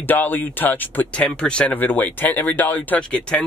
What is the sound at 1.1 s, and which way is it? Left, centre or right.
Speech, left.